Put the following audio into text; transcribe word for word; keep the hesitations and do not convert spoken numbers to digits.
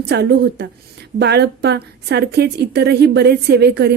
चालू होता. बाळप्पा सारखेच इतरही बरेच सेवेकरी.